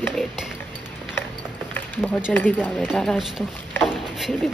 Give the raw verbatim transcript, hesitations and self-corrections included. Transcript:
Late, बहुत जल्दी भी आ गए था आज तो, फिर भी।